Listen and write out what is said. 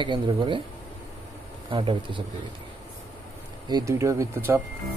কেন্দ্র করে আরেকটা বৃত্তচাপ দিয়ে দিই। এই দুইটা বৃত্তচাপ।